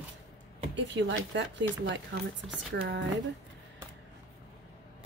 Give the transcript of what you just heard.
If you like that, please like, comment, subscribe.